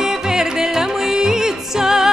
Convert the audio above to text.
Verde lămâiță.